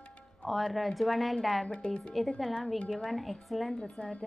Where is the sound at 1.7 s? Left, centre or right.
Left.